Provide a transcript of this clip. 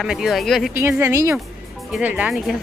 Metido ahí. Iba a decir, ¿quién es ese niño? Y es el Dani, que